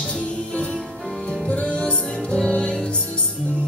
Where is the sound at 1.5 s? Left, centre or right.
Left.